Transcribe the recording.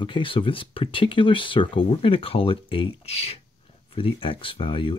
Okay, so for this particular circle, we're going to call it h for the x value.